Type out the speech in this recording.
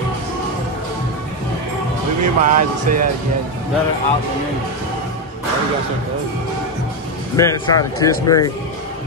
Look me in my eyes and say that again. Better out than in. Why you got so close? Man, trying to kiss me.